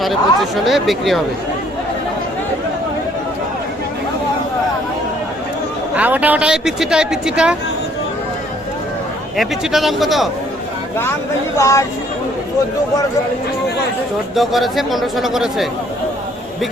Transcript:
25.5 হলে বিক্রি হবে। আর ওটা ওটা এই পিচ্ছিটা, এই পিচ্ছিটা, এই পিচ্ছিটা দাম কত? দাম বেশি ভাই, 14 করেছে, 15 করেছে। 14 করেছে, 15-16 করেছে।